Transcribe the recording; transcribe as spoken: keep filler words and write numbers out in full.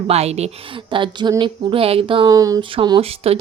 বাইরে, তার জন্যে পুরো একদম সমস্ত।